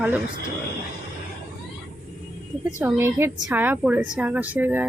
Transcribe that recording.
ভালো বুঝতে পারবে। ঠিক আছে, মেঘের ছায়া পড়েছে আকাশের গায়ে।